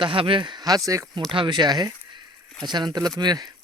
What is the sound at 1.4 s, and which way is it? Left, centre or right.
Speech, right.